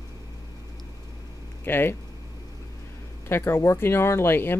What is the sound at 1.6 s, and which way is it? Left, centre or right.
Speech, left.